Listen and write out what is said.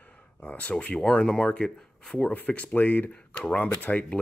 So if you are in the market for a fixed blade, karambit type blade,